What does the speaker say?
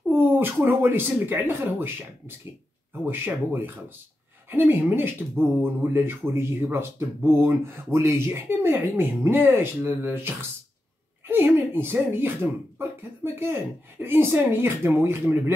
وشكون هو اللي يسلك على الآخر؟ هو الشعب مسكين، هو الشعب هو اللي يخلص. حنا ما يهمناش تبون ولا شكون اللي يجي في بلاصة تبون ولا يجي، حنا ما يهمناش الشخص، حنا يهمنا الإنسان اللي يخدم برك. هذا ما كان الإنسان اللي يخدم ويخدم البلاد.